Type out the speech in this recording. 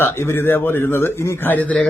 ഇവരിതേപോലെ ഇരുന്നത്. ഇനി കാര്യത്തിലേക്ക്.